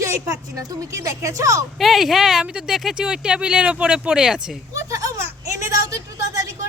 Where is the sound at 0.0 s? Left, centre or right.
Right.